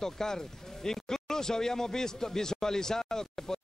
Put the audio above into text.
tocar. Incluso habíamos visualizado que podía